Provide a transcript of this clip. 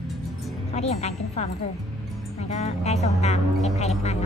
ข้อดีของการขึ้นฟอร์มก็คือ มันก็ได้ทรงตามเล็บใครเล็บมัน